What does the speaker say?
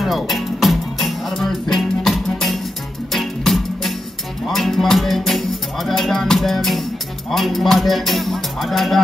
Now. Have mercy. Bang bang, other than them. Bang bang, other than.